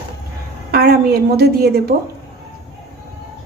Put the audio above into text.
আর আমি এর মধ্যে দিয়ে দেব।